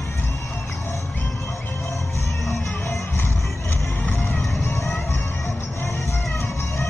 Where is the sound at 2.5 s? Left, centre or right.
Left.